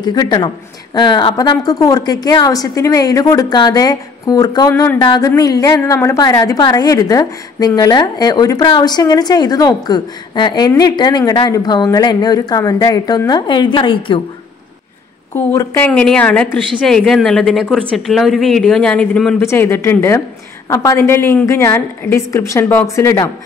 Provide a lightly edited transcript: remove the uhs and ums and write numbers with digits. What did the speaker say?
കിട്ടണം. അപ്പോൾ നമുക്ക് കൂർക്കയ്ക്ക് ആവശ്യത്തിന് വെയിൽ കൊടുക്കാതെ കൂർക്ക ഒന്നും ഉണ്ടാകുന്നില്ല എന്ന് നമ്മൾ പരാതി പറയരുത്. നിങ്ങൾ ഒരു പ്രാവശ്യം ഇങ്ങനെ ചെയ്തു നോക്ക്, എന്നിട്ട് നിങ്ങളുടെ അനുഭവങ്ങൾ എന്നെ ഒരു കമൻ്റായിട്ടൊന്ന് എഴുതി അറിയിക്കൂ. കൂർക്ക എങ്ങനെയാണ് കൃഷി ചെയ്യുക എന്നുള്ളതിനെ കുറിച്ചിട്ടുള്ള ഒരു വീഡിയോ ഞാൻ ഇതിനു മുൻപ് ചെയ്തിട്ടുണ്ട്. അപ്പോൾ അതിന്റെ ലിങ്ക് ഞാൻ ഡിസ്ക്രിപ്ഷൻ ബോക്സിലിടാം.